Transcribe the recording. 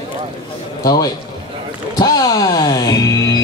Oh, wait. Time!